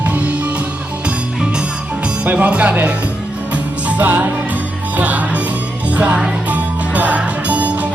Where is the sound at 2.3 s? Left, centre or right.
Right.